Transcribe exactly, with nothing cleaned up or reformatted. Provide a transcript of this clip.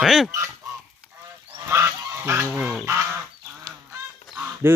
ฮะ อืม